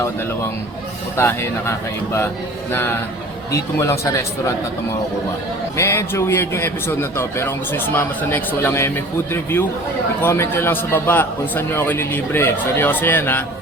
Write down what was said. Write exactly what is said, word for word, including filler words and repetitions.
Dalawang putahe na kakaiba na dito mo lang sa restaurant na ito makukuha. Medyo weird yung episode na to, pero kung gusto nyo sumama sa next Walang Eme Food Review, i-comment nyo lang sa baba kung saan nyo ako ililibre. Seryoso yan ha.